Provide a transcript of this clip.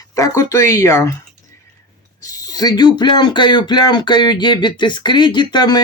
Так ото і я. Сидю, плямкаю, плямкаю дебіти з кредитами.